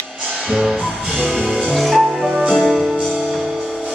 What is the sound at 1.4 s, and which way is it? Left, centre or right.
Music, centre.